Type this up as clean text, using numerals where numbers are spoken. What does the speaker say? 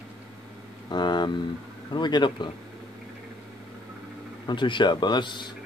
How do I get up there? Not too sure, but let's